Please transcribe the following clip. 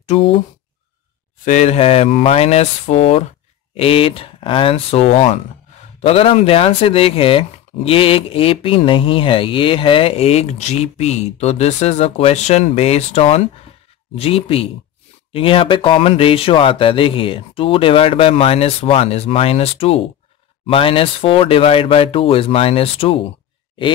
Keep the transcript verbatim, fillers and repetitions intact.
To, फिर है minus four, eight and so on. तो अगर हम ध्यान से देखें, ये एक एपी नहीं है, ये है एक जीपी। तो this is a question based on G P, क्योंकि यहाँ पे कॉमन रेशियो आता है। देखिए, two divide by minus one is minus two, minus four divide by two is minus two.